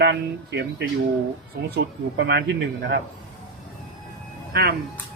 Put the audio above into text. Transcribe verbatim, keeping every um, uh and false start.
ดันเข็มจะอยู่สูงสุดอยู่ประมาณที่หนึ่งนะครับ ห้าม